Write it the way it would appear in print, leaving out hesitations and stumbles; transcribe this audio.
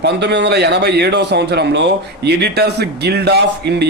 1987వ సంవత్సరంలో editors guild of India.